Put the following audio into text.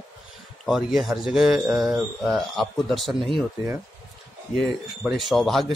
और ये हर जगह आपको दर्शन नहीं होते हैं। ये बड़े सौभाग्य।